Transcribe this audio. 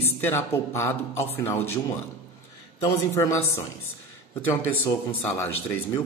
Terá poupado ao final de um ano. Então, as informações. Eu tenho uma pessoa com um salário de R$ 3.000.